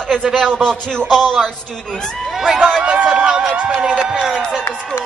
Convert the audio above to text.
Is available to all our students, regardless of how much money the parents at the school.